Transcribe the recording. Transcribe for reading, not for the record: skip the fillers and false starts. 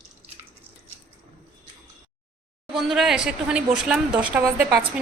বন্ধুরা এসে একটুখানি বসলাম, 10টা বাজতে 5 মিনিট।